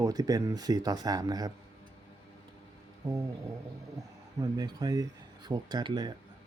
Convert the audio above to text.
ที่เป็น 4:3 นะครับ โอ้ มันไม่ค่อยโฟกัสเลยอะ